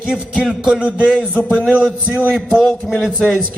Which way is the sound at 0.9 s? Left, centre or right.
Right.